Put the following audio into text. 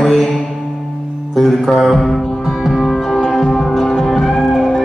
Way through the crowd.